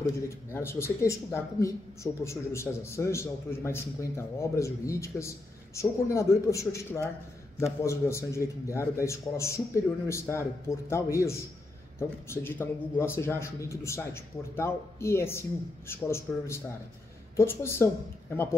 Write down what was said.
De Direito Imobiliário. Se você quer estudar comigo, sou o professor Júlio César Sanches, autor de mais de 50 obras jurídicas, sou coordenador e professor titular da pós-graduação em Direito Imobiliário da Escola Superior Universitária, Portal ESO. Então, você digita no Google lá, você já acha o link do site, Portal ESU, Escola Superior Universitária. Estou à disposição. É uma